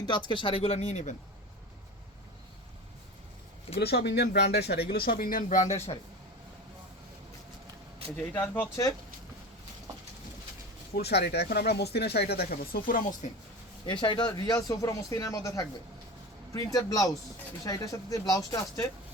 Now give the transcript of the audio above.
কিন্তু আজকে শাড়িগুলো নিয়ে নেবেন। এগুলো সব ইন্ডিয়ান ব্র্যান্ডের শাড়ি, এগুলো সব ইন্ডিয়ান ব্র্যান্ডের শাড়ি। এই যে এটা আসবে হচ্ছে ফুল শাড়িটা। এখন আমরা মসলিনের শাড়িটা দেখাবো, সফুরা মসলিন। এই শাড়িটা রিয়াল সফুরা মসলিনের মধ্যে থাকবে, প্রিন্টেড ব্লাউজ। এই শাড়িটার সাথে যে ব্লাউজটা আসছে।